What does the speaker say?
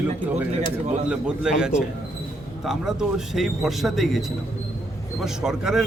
বিলুপ্ত হয়ে গেছে, বদলে বদলে গেছে। তো আমরা তো সেই ভরসাতেই গেছিলাম। এবার সরকারের।